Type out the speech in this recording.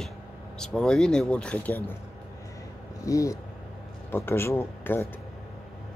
С половиной вольт хотя бы. И покажу, как.